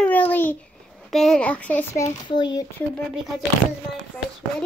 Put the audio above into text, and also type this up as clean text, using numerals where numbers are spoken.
Really been a successful YouTuber because this is my first video.